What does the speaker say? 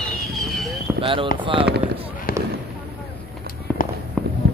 Battle of the Fireworks.